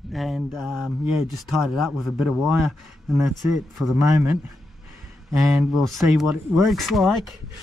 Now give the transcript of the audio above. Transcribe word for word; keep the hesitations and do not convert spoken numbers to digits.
And um, yeah, just tied it up with a bit of wire, and that's it for the moment. And we'll see what it works like.